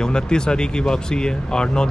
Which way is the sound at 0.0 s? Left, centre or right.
Centre.